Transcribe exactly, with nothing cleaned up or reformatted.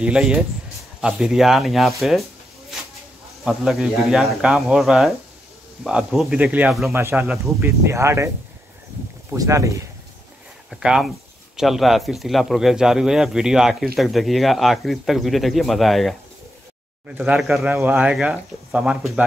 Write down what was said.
गीला ही है। अब बिरयानी यहाँ पे मतलब कि बिरयानी का काम हो रहा है। धूप भी देख लिया आप लोग, माशाअल्लाह धूप भी इतनी हार्ड है पूछना नहीं है। काम चल रहा है, सिलसिला प्रोग्रेस जारी है। वीडियो आखिर तक देखिएगा, आखिरी तक वीडियो देखिए, मज़ा आएगा। इंतज़ार कर रहे हैं वो आएगा, सामान कुछ।